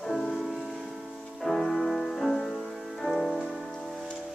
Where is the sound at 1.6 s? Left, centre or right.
Centre.